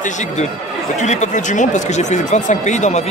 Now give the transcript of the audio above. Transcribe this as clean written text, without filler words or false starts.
Stratégique de tous les peuples du monde parce que j'ai fait 25 pays dans ma vie.